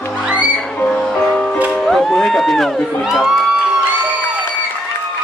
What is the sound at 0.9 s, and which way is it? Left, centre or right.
Music, centre.